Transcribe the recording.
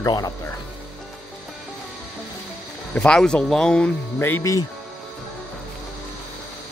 Going up there. If I was alone, maybe.